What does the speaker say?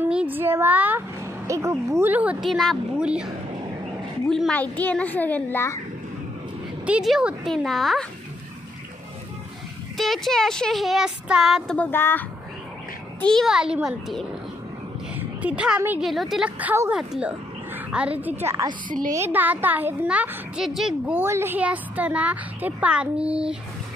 मी जेव्हा एक बुल होती ना, बुल बुल माहिती आहे ना सगळ्यांना, ती जी होती ना, त्याचे असे हे असतात बघा, ती वाली म्हणते मी. तिथं आम्ही गेलो, तिला खाऊ घातलं. अरे, तिचे असले दात आहेत ना, जे जे गोल हे असतं ना, ते पाणी.